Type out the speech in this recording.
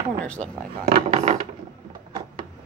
Corners look like on this.